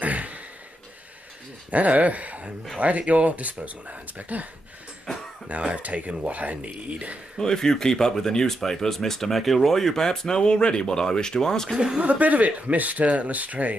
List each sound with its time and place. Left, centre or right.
0.0 s a sound: right
1.7 s speech: right
5.7 s speech: right
7.3 s speech: centre
11.7 s speech: centre
12.0 s speech: right